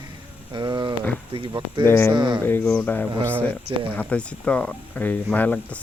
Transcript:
ও, তুই কি ভক্ত? দেখেন এই গরুটা পড়ছে, হাতাইছি তো এই মায়া লাগতেছে।